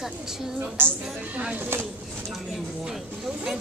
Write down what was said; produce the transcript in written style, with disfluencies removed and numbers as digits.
Got two of them or three if you have three. And